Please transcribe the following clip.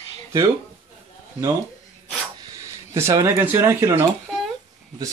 Two? No. ¿Te sabe una canción, Ángel, o no? ¿Te